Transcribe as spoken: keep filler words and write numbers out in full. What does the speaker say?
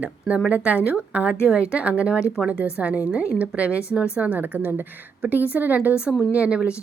നമ്മുടെ തനു ആദ്യമായിട്ട് അംഗനവാടി പോണ ദിവസമാണ് ഇന്ന്. ഇന്ന് പ്രവേശനോത്സവം നടക്കുന്നുണ്ട്. അപ്പോൾ ടീച്ചർ രണ്ട് ദിവസം മുന്നേ എന്നെ വിളിച്ചിട്ട്.